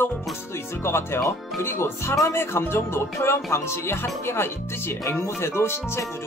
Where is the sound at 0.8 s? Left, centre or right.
Left.